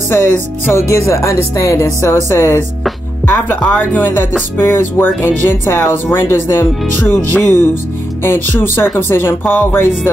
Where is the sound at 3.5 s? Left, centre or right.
Left.